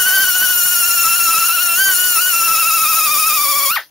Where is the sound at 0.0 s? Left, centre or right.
Centre.